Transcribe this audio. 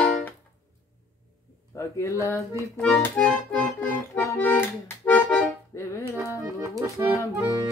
Pa' que la disfrutes con tu familia, de verano gozamos.